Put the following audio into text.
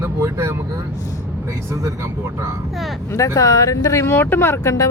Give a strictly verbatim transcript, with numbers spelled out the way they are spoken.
പോയിട്ട് നമുക്ക് ലൈസൻസ് എടുക്കാൻ പോട്ടാ. എന്താ കാറിന്റെ റിമോട്ട് മറക്കണ്ട.